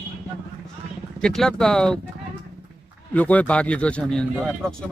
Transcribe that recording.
કેટલા લોકોએ ભાગ લીધો છે આની અંદર? એપ્રોક્સિમેટ.